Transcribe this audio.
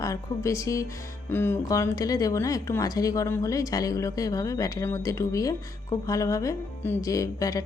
আর খুব বেশি গরম তেলে দেবো না, একটু মাঝারি গরম হলেই জালিগুলোকে এভাবে ব্যাটারের মধ্যে ডুবিয়ে খুব ভালোভাবে যে ব্যাটারটা।